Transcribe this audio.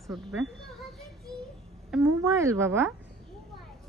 উঠবে। মোবাইল বাবা।